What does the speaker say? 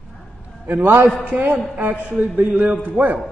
And life can actually be lived well.